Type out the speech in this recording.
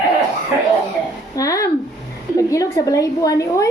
Ma'am, nagilog sa balahibo ani oy.